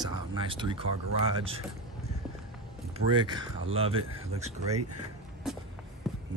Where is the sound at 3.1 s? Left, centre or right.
Centre.